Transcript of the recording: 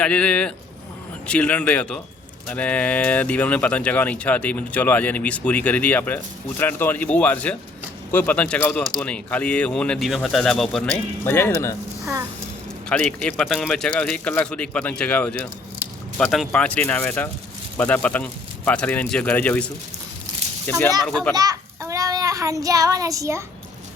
આજે children day હતો અને દિવમને પતંગ ચગાવવાની ઈચ્છા હતી. મેં કીધું ચલો, આજે એની વિશ પૂરી કરી દઈએ આપણે. ઉત્તરાયણ તો હજી બહુ વાર છે. કોઈ પતંગ ચગાવતો હતો નહીં, ખાલી એ હું ને દિવમ હતા ધાબા ઉપર. નહીં મજા આવી તને? હા. ખાલી એક એક પતંગ અમે ચગાવ્યો છે. એક કલાક સુધી એક પતંગ ચગાવ્યો છે. પતંગ પાંચ લઈને આવ્યા હતા, બધા પતંગ પાછા લઈને નીચે ઘરે જઈશું, કેમ કે અમારો કોઈ પતંગ હમણાં સાંજે આવવાના છીએ.